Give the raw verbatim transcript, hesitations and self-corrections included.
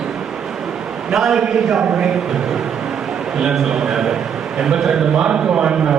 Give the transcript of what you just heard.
நாலு இட்லி சாப்பிடுவேன். இல்லைன்னு சொல்ல முடியாது. எண்பத்தி ரெண்டு மார்க் வாங்கின.